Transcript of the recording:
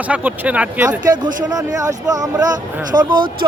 আশা করছেন আজকে? আজকে ঘোষণা নিয়ে আসবো আমরা সর্বোচ্চ।